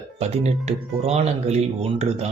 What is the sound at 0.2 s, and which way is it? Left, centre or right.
Speech, right.